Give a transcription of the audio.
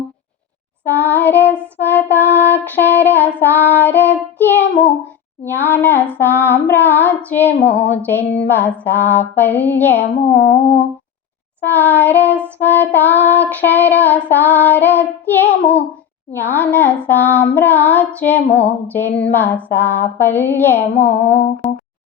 సారస్వతాక్షర సారథ్యము జ్ఞాన సామ్రాజ్యము జన్మ సాఫల్యము. సారస్వతాక్షర సారథ్యము జ్ఞాన సామ్రాజ్యము జన్మ సాఫల్యము.